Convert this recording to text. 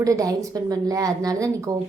Time spend பண்ணல, அதனால தான் நீ.